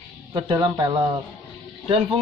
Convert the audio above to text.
ke dalam pelek. Dan